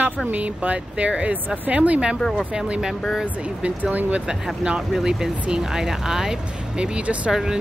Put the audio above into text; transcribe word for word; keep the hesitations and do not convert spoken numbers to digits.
Not for me, but there is a family member or family members that you've been dealing with that have not really been seeing eye to eye. Maybe you just started a